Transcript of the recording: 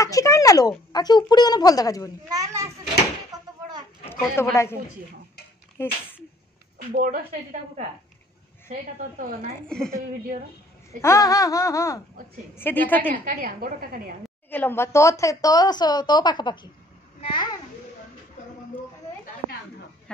ଆଖି କାଢ ନା ଲୋ, ଆଖି ଉପୁଡ଼ି ଗଲେ ଭଲ ଦେଖାଯିବନି। ନା ନା, ସେ ଦେଖିବେ କତ ବଡ ଆଖି। କତ ବଡ଼ ଆଖି। ଇସ୍। ବଡ ସେଇଟା ପକା, ସେଇଟା ତ ନାଇଁ ଗୋଟେ ବି ଭିଡିଓର। ହଁ। ଅଛି। ସେ ଦିଥର ତିନି କାଢିଆ, ବଡଟା କାଢିଆ। ଟିକେ ଲମ୍ବା ତୋ ପାଖାପାଖି। ନା। ତାର କାନ୍ଧ।